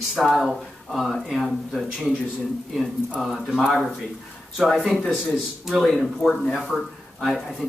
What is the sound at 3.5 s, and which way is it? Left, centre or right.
Speech, centre.